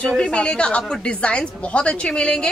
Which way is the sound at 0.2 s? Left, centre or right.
Centre.